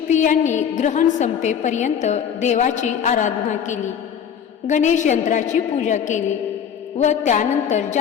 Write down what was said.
यांनी ग्रहण संपेपर्यंत देवाची आराधना केली, गणेश यंत्राची पूजा केली व त्यानंतर.